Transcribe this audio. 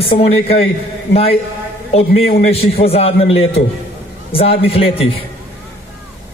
Samo nekaj najodmevnejših v zadnjem letu, zadnjih letih.